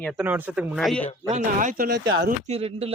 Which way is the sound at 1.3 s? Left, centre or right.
Right.